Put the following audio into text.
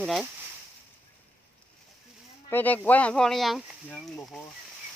อยู่ไหน ไปได้กล้วยหันพ่อหรือยัง ยังบ่พอ